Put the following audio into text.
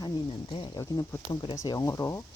있는데 여기는 보통 그래서 영어로.